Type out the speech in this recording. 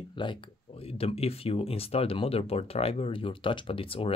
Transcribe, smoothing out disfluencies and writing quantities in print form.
Like if you install the motherboard driver, your touchpad is already.